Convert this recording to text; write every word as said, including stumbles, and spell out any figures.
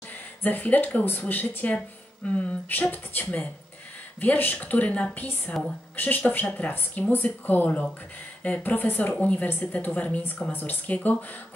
Za chwileczkę usłyszycie mm, Szept ćmy. Wiersz, który napisał Krzysztof Szatrawski, muzykolog, profesor Uniwersytetu Warmińsko-Mazurskiego,